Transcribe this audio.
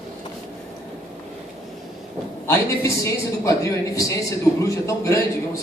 A ineficiência do quadril, a ineficiência do glúteo é tão grande que você